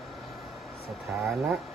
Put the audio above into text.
สถานะ